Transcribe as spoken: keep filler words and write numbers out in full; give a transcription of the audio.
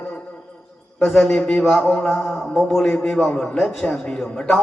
ပိုက်ဆံလေးပေးပါအောင်လားမုန့်ဖိုးလေးပေးပါအောင်လို့လက်ဖြန့်ပြီးတော့မတောင်း။